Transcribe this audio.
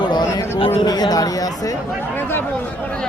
অনেক গুড় নিয়ে দাঁড়িয়ে আছে।